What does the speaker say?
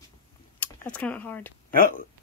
That's kind of hard. Oh.